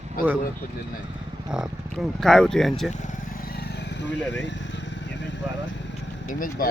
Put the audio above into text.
होय. ओळख पडलेली नाही. हा, काय होते यांचे? टू व्हीलर आहे, MH 12. MH.